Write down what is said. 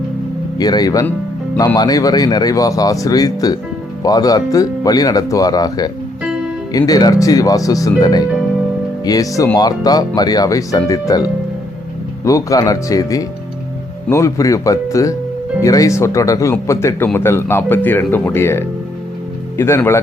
இறைவன் நம் அனைவரை நிறைவாக ஆசீர்வதித்து பாதுகாத்து வழி நடத்துவாராக. இன்றைய நற்செய்தி வாசு சிந்தனை: இயேசு மார்த்தா மரியாவை சந்தித்தல். லூக்கா நற்செய்தி நூல் பிரிவு 10, இறை சொற்றொடர்கள் 38 முதல் 42 முடிய. இதன்.